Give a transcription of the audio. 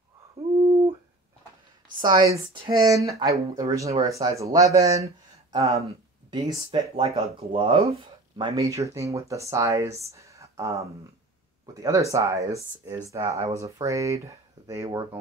Ooh. Size 10. I originally wear a size 11. These fit like a glove. My major thing with the size, with the other size, is that I was afraid they were